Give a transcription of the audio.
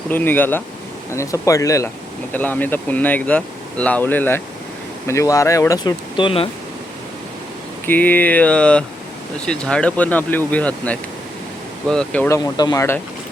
उकडून निघाला आणि असं पडलेला. मग त्याला आम्ही आता पुन्हा एकदा लावलेला आहे. म्हणजे वारा एवढा सुटतो ना की अशी झाडं पण आपली उभी राहत नाहीत. बघा केवढा मोठा माड आहे.